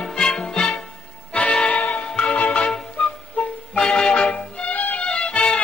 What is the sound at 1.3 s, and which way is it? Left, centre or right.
Music, left.